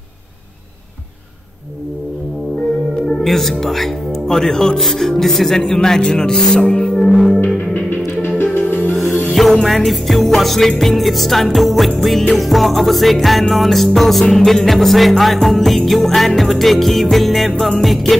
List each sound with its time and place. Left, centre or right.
3.3 s speech: centre
4.7 s music: centre
5.6 s speech: centre
7.0 s music: centre
7.7 s music: left
9.3 s music: centre